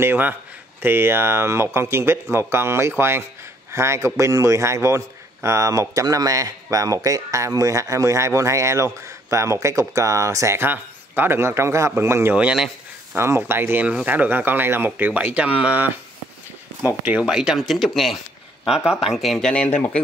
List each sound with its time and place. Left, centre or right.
0.0 s speech: right
10.6 s speech: right
12.4 s speech: centre
13.1 s speech: right
17.2 s speech: centre
19.5 s speech: left